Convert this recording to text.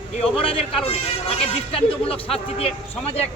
এই অপরাধের কারণে তাকে দৃষ্টান্তমূলক শাস্তি দিয়ে সমাজে একটা